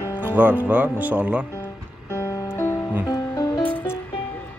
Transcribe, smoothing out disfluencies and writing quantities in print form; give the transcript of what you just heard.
خضار خضار ما شاء الله.